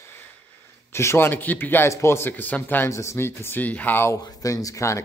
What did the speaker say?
Just want to keep you guys posted because sometimes it's neat to see how things kind of